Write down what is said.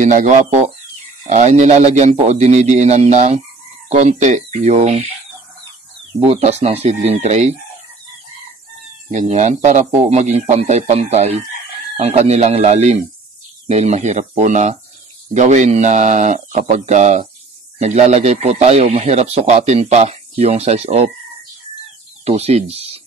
Ginagawa po ay nilalagyan po o dinidiinan ng konti yung butas ng seedling tray. Ganyan, para po maging pantay-pantay ang kanilang lalim. Dahil mahirap po na gawin na kapag naglalagay po tayo, mahirap sukatin pa yung size of 2 seeds.